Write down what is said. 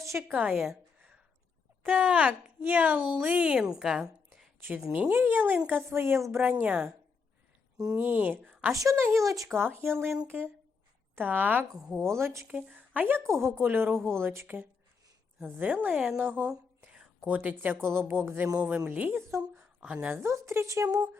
Чекає? Так, ялинка. Чи змінює ялинка своє вбрання? Ні. А що на гілочках ялинки? Так, голочки. А якого кольору голочки? Зеленого. Котиться колобок зимовим лісом, а назустріч йому